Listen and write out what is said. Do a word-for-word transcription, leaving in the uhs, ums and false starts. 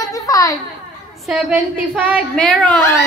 seventy-five. seventy-five. Meron.